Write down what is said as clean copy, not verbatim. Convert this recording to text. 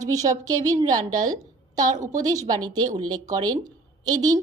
Bishop Kevin রান্ডাল তাঁর উপদেশবাণীতে উল্লেখ করেন, এদিন।